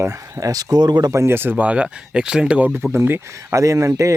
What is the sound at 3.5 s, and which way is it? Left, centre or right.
Speech, right.